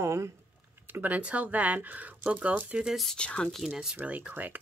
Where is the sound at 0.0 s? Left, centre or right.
Right.